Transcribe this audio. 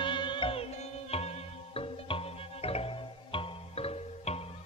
(no speech)